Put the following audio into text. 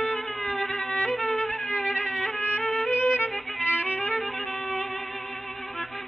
(no speech)